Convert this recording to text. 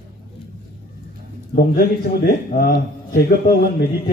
Dongjagenchimode, segipa uan meditate.